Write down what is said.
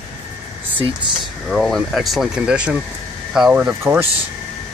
Seats are all in excellent condition. Powered, of course.